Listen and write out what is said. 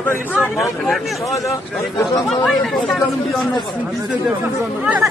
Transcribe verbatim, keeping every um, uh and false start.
Başkanım bir anlatsın, biz de derdimizi anlatalım.